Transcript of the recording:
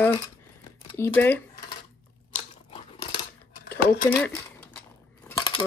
eBay to open it.